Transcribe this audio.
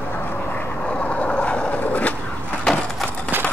(no speech)